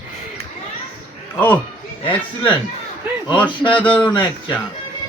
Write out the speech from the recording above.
ও excellent, অসাধারণ এক চা।